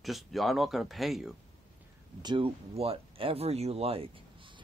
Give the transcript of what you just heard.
Just, I'm not going to pay you. Do whatever you like.